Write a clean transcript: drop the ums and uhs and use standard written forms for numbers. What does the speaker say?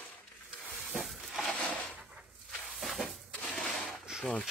Şu an.